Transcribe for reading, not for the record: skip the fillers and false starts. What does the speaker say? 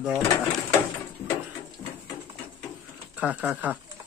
Kha, kha, kha.